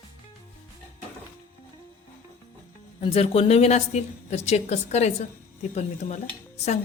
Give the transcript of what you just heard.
आणि जर कोण नवीन असतील तर चेक कसं करायचं ते पण मी तुम्हाला सांगते.